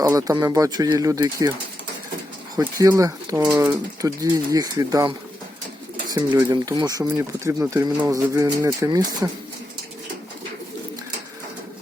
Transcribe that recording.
Але там я бачу, є люди, які хотіли, то тоді їх віддам цим людям, тому що мені потрібно терміново звільнити місце.